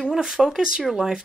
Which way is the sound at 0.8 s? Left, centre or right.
Centre.